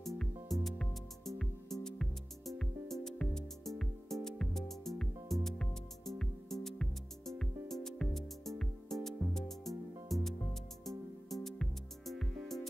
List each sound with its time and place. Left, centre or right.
0.0 s music: centre